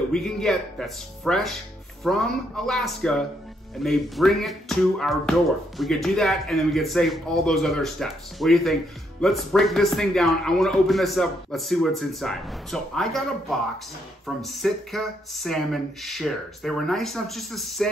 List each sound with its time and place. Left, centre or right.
0.1 s a man's voice: centre